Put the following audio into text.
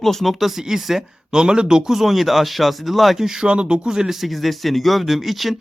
Loss noktası ise normalde 9.17 aşağısıydı. Lakin şu anda 9.58 desteğini gördüğüm için.